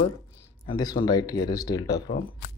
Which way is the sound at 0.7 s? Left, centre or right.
Centre.